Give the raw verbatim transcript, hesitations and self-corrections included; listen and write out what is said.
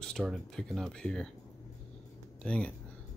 Started picking up here. Dang it.